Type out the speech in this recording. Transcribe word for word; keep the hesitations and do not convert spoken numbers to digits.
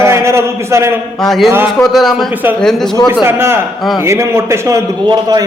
అయినారో చూపిస్తా నేను. ఆ, ఏం తీసుకోతారు ఆమె? చూపిస్తా. ఏం తీసుకోతారు? చూపిస్తా అన్న. ఆ. ఏమేం కొట్టేసినావు దుబ్బోరతా.